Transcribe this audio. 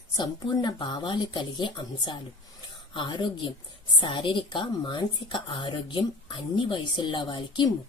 సంపూర్ణ భావాలు కలిగే అంశాలు. ఆరోగ్యం, శారీరక మానసిక ఆరోగ్యం అన్ని వయసుల వాళ్ళకి.